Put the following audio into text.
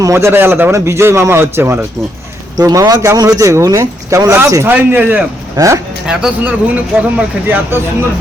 মজাটাই আলাদা, মানে বিজয় মামা হচ্ছে আমার আর কি। তো মামা কেমন হয়েছে ঘুগনি, কেমন লাগছে? হ্যাঁ, এত সুন্দর ঘুগনি প্রথমবার খেয়েছি, এত সুন্দর।